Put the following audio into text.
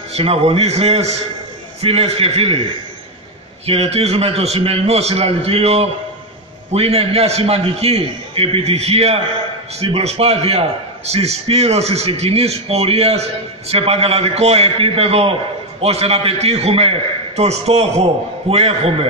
Συναγωνίστριες, φίλες και φίλοι, χαιρετίζουμε το σημερινό συλλαλητήριο που είναι μια σημαντική επιτυχία στην προσπάθεια συσπείρωσης και κοινής πορείας σε πανελλαδικό επίπεδο, ώστε να πετύχουμε το στόχο που έχουμε.